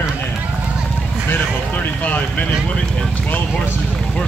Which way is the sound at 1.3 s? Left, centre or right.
Left.